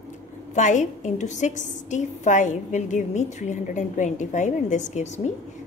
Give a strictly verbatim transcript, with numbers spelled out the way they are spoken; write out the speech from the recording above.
five into sixty-five will give me three hundred twenty-five, and this gives me